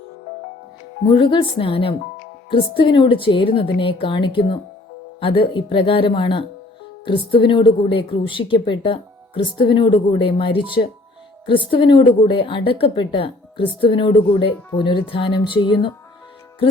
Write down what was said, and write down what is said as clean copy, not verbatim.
മുഴുകൽ സ്നാനം ക്രിസ്തുവിനോട് ചേരുന്നതിനെ കാണിക്കുന്നു. അത് ഇപ്രകാരമാണ്: ക്രിസ്തുവിനോടുകൂടെ ക്രൂശിക്കപ്പെട്ട്, ക്രിസ്തുവിനോടുകൂടെ മരിച്ച്, ക്രിസ്തുവിനോടുകൂടെ അടക്കപ്പെട്ട്, ക്രിസ്തുവിനോടുകൂടെ പുനരുത്ഥാനം ചെയ്യുന്നു.